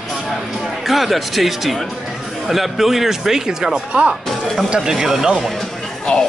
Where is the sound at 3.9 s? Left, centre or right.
Right.